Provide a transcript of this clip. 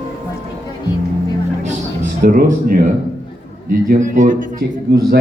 Seterusnya dijemput Cikgu.